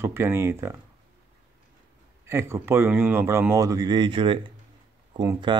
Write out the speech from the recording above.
Pianeta. Ecco, poi ognuno avrà modo di leggere con calma.